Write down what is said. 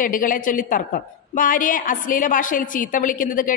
ചെടികളെ ചൊല്ലി തർക്കം. ഭാര്യയെ അശ്ലീല ഭാഷയിൽ ചീത്ത വിളിക്കുന്നത്.